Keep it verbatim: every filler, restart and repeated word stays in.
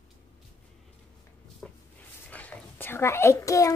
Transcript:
제가 액계형.